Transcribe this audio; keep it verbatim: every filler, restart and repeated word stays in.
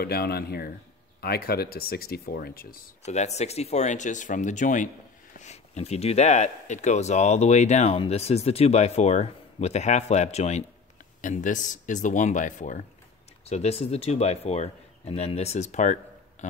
Down on here, I cut it to sixty-four inches. So that's sixty-four inches from the joint. And if you do that, it goes all the way down. This is the two by four with the half lap joint, and this is the one by four. So this is the two by four, and then this is part